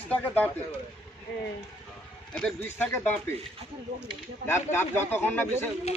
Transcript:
থাকে দাঁতে, এদের বিষ থাকে দাঁতে। দাঁত যতক্ষণ না বিষ।